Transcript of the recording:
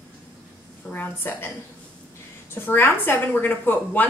For round 7. So for round 7, we're going to put 1